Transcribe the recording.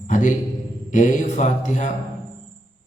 അതിൽ 7 ഫാത്തിഹ.